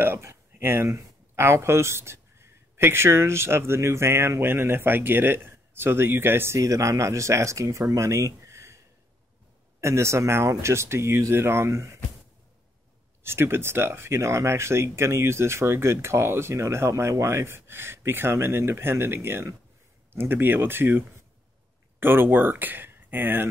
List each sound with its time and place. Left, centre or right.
0.0 s speech: right
7.9 s a sound: right
9.8 s speech: right
13.2 s speech: right
22.0 s speech: right